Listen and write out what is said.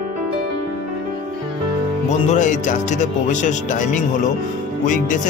বন্ধুরা, এই চার্চটিতে প্রবেশের টাইমিং হলো উইকডেসে।